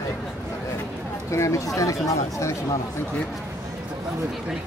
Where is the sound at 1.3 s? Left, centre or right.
Left.